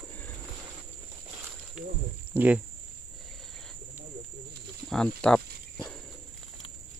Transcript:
Nggih. Mantap.